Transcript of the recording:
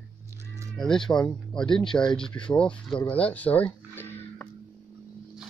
And this one I didn't show you just before, forgot about that, sorry.